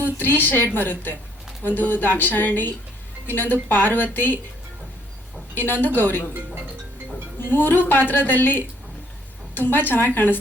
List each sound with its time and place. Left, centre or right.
0.0 s a woman's voice: left
5.5 s a woman's voice: left
7.3 s a woman's voice: left